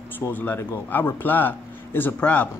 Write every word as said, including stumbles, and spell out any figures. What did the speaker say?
Supposed to let it go. I reply, it's a problem.